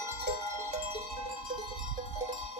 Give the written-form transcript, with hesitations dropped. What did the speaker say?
(no speech)